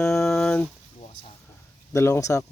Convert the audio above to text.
Yan. Duwa sako. Dalawang sako.